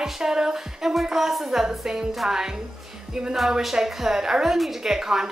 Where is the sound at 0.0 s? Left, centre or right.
Centre.